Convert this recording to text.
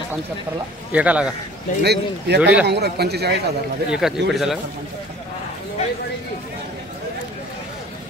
75ला. एकाला का? नाही. जोडीला? 45,000ला. एका इकडे झाला का?